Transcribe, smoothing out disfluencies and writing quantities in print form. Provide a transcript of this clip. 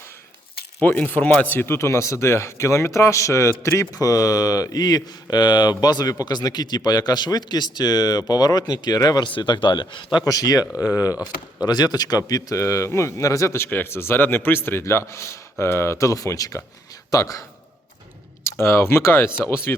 По інформації тут у нас іде кілометраж, trip і базові показники, типу яка швидкість, поворотники, реверс і так далі. Також є розеточка під, ну, не розеточка, як це, зарядний пристрій для телефончика. Так, вмикається освітлення.